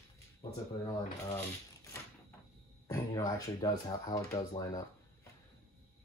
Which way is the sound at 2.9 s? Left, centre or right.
Centre.